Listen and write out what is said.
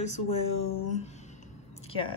As well. Yeah.